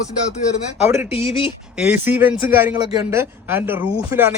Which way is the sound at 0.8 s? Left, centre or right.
Centre.